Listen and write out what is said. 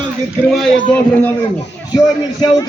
Відкриває добру новину. Сьогодні вся Україна.